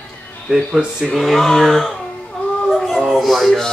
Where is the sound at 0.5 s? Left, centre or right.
Centre.